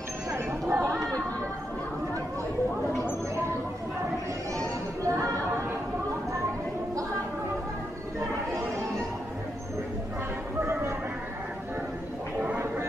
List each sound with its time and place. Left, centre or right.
0.3 s chatter: right
5.0 s chatter: right
10.6 s music: right